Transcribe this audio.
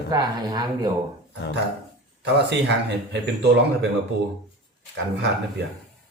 กล้าให้หางเดียว ถ้าว่าสี่หางให้เป็นตัวรองถ้าเป็นว่าปูการพลาดนะเปีย